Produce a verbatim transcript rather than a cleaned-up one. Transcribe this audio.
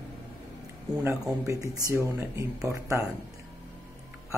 Una competizione importante.